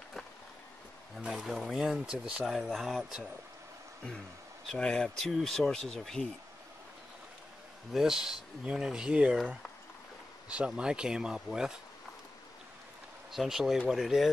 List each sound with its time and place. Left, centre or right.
1.1 s speech: centre
4.7 s speech: centre
7.9 s speech: centre
13.3 s speech: centre